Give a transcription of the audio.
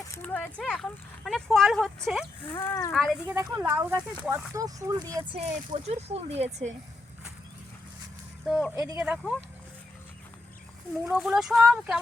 ফুল হয়েছে এখন, মানে ফল হচ্ছে। আর এদিকে দেখো লাউ গাছে কত ফুল দিয়েছে, প্রচুর ফুল দিয়েছে। তো এদিকে দেখো মূলোগুলো সব কেমন।